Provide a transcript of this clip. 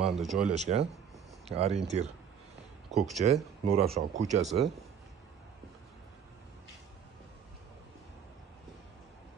Tumanida joylashgan. Orientir Ko'kcha, Nurafshon ko'chasi.